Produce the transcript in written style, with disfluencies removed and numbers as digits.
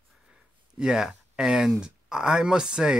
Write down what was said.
Yeah, and I must say,